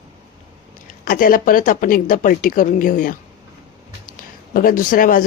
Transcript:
आता याला परत आपण एकदा पलटी करून घेऊया. बघा, दुसऱ्या बाजू.